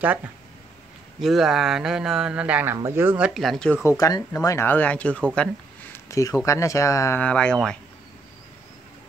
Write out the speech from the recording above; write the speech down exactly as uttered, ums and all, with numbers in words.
Chết nè. Dưới nó nó nó đang nằm ở dưới ít là nó chưa khô cánh, nó mới nở ra chưa khô cánh. Khi khô cánh nó sẽ bay ra ngoài.